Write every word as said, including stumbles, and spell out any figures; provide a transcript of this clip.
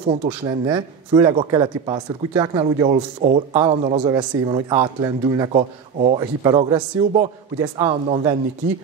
Fontos lenne, főleg a keleti pásztorkutyáknál, ugye, ahol, ahol állandóan az a veszély van, hogy átlendülnek a, a hiperagresszióba, hogy ezt állandóan venni ki.